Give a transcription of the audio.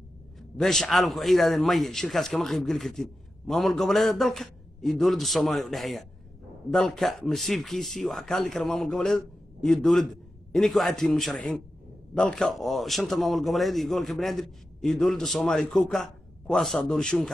Beesha caalamka waxay yidhahdeen maya, shirkaas kama qaybgeli kartiin. Maamul goboleeda dalka iyo dowladda Soomaaliya udhexeeya, dalka masiibkiisii waxaa ka hadli kara maamul goboleeda iyo dowladda. Ininka waxaad tihiin musharaxiin dalka oo shanta maamul goboleed iyo gobolka Banaadir iyo dowladda Soomaaliya kowka, kuwaasaa doorashooyinka.